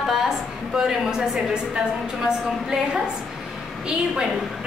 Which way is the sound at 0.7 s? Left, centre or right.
Centre.